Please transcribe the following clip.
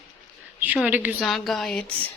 Şöyle güzel, gayet.